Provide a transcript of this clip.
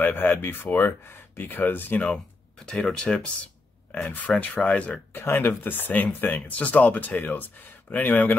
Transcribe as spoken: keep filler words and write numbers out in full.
I've had before because, you know, potato chips and French fries are kind of the same thing. It's just all potatoes. But anyway, I'm gonna